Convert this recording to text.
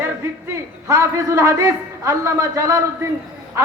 এর ভিত্তি হাফিজুল হাদিস আল্লামা জালালউদ্দিন।